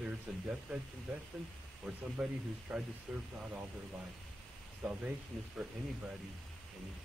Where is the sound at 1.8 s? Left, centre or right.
Centre.